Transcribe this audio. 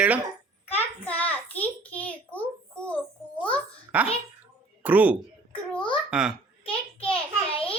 ಹೇಳು. ಕ ಕ ಕಿ ಕಿ ಕು ಕು ಕು. ಹಾಂ, ಕ್ರೂ. ಕ್ರೂ. ಹಾಂ. ಕೆ ಕೆ ಕೈ.